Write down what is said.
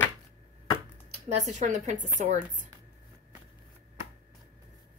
Message from the Prince of Swords.